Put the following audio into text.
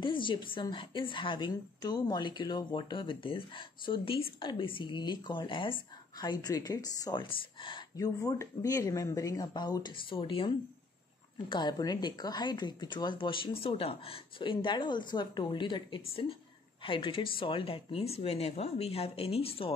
This gypsum is having two molecular water with this, so these are basically called as hydrated salts. You would be remembering about sodium carbonate decahydrate, which was washing soda. So in that also I've told you that it's an hydrated salt. That means whenever we have any